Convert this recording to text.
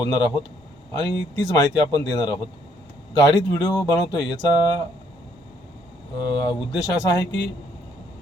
बोलणार आहोत आणि तीच माहिती आपण देणार आहोत. गाडीत व्हिडिओ बनवतोय याचा उद्देश असा आहे की.